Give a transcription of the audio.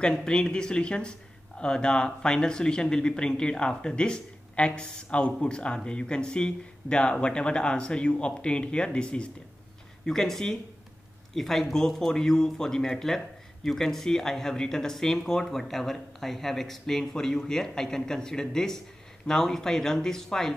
Can print the solutions. The final solution will be printed after this X outputs are there. You can see the whatever the answer you obtained here, this is there. You can see if I go for you for the MATLAB, you can see I have written the same code, whatever I have explained for you here. I can consider this. Now if I run this file.